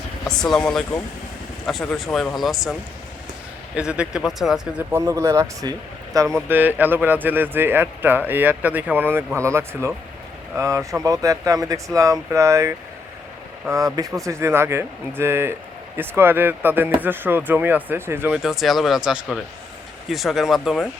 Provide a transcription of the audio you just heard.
আসসালামু আলাইকুম, আশা করি সবাই ভালো আছেন। এই যে দেখতে পাচ্ছেন আজকে যে পণ্যগুলো রাখছি তার মধ্যে অ্যালোভেরা জেলের যে অ্যাডটা, এই অ্যাডটা দেখে আমার অনেক ভালো লাগছিল। আর সম্ভবত অ্যাডটা আমি দেখছিলাম প্রায় 20-25 দিন আগে, যে স্কোয়ারের তাদের নিজস্ব জমি আছে, সেই জমিতে হচ্ছে অ্যালোভেরা চাষ করে কৃষকের মাধ্যমে।